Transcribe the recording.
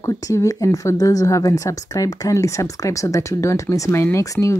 TV, and for those who haven't subscribed, kindly subscribe so that you don't miss my next new